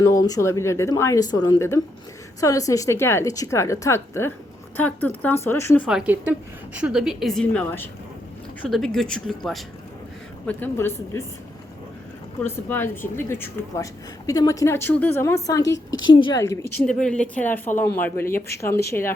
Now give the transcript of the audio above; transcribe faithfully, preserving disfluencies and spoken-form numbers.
Ne olmuş olabilir dedim. Aynı sorun dedim. Sonrasında işte geldi, çıkardı, taktı. Taktıktan sonra şunu fark ettim. Şurada bir ezilme var. Şurada bir göçüklük var. Bakın burası düz. Burası bariz bir şekilde göçüklük var. Bir de makine açıldığı zaman sanki ikinci el gibi. İçinde böyle lekeler falan var. Böyle yapışkanlı şeyler.